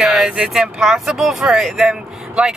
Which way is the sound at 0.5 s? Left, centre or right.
Centre.